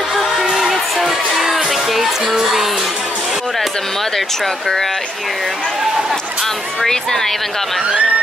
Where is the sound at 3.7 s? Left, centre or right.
Centre.